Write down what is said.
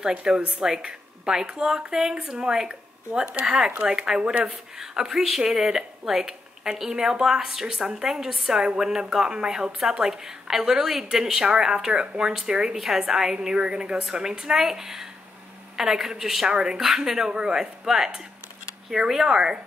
Like those like bike lock things, and I'm like, what the heck? Like, I would have appreciated like an email blast or something just so I wouldn't have gotten my hopes up. Like, I literally didn't shower after Orangetheory because I knew we were gonna go swimming tonight, and I could have just showered and gotten it over with, but here we are.